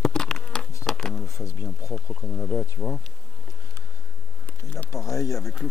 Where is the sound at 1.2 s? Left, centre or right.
Left.